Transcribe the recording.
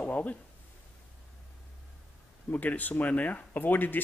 Welding. We'll get it somewhere now. I've already